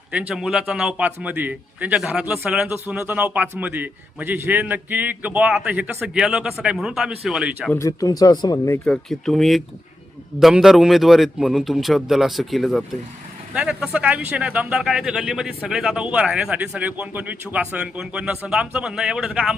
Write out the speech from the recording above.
त्यांच्या मुलाचं नाव 5 मध्ये आहे, त्यांच्या घरातलं सगळ्यांचं सुनाचं नाव 5 मध्ये आहे. म्हणजे हे नक्की बुवा आता हे कसं गेलं कसं काय, म्हणून तर आम्ही सेवाला विचार. म्हणजे तुमचं असं म्हणणं आहे का की तुम्ही एक दमदार उमेदवार आहेत म्हणून तुमच्याबद्दल असं केलं जातंय? नाही नाही, तसं काय विषय नाही. दमदार काय, ते गल्लीमध्ये सगळेच आता उभं राहण्यासाठी सगळे कोण कोण इच्छुक असन, कोण कोण नसन. तर आमचं म्हणणं एवढंच का.